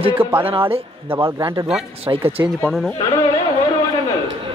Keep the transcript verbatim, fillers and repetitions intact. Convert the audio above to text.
அஞ்சுக்கு பதினாலு. இந்த பால் கிராண்டட் ஒன். ஸ்ட்ரைக்கை சேஞ்ச் பண்ணணும்.